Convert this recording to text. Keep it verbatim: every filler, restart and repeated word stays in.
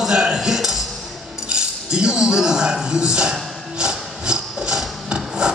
That hit. Do you even know how to use that?